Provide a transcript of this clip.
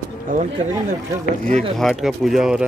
हवन करेंगे ना फिर। ये घाट का पूजा हो रहा है।